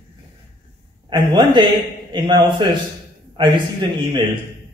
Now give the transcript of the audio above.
And one day in my office, I received an email.